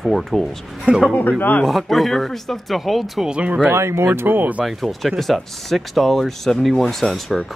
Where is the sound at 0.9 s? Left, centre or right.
Right.